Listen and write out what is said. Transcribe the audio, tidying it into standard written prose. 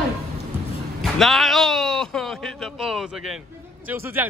Nine, oh, hit the post again. 就是这样。